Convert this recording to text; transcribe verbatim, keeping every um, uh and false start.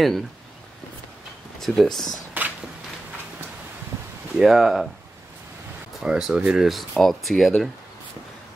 In to this. Yeah. Alright, so here it is all together.